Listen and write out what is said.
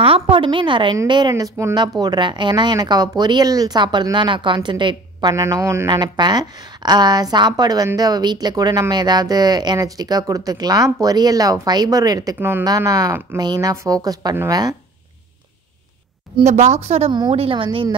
சாப்பாடுமே நான் ரெண்டே ரெண்டு ஸ்பூன் தான் போடுறேன். ஏன்னா எனக்கு அவள் பொரியல் சாப்பிட்றது தான் நான் கான்சென்ட்ரேட் பண்ணணும்னு நினைப்பேன். சாப்பாடு வந்து அவள் வீட்டில் கூட நம்ம ஏதாவது எனர்ஜெட்டிக்காக கொடுத்துக்கலாம். பொரியல் அவள் ஃபைபர் எடுத்துக்கணுன்னு தான் நான் மெயினாக ஃபோக்கஸ் பண்ணுவேன். இந்த பாக்ஸோட மூடியில் வந்து இந்த